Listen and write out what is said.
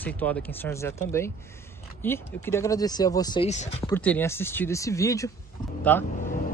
Conceituado aqui em São José também. E eu queria agradecer a vocês por terem assistido esse vídeo, tá?